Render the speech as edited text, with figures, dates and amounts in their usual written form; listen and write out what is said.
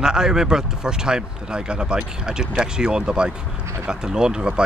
Now, I remember the first time that I got a bike. I didn't actually own the bike. I got the loan of a bike.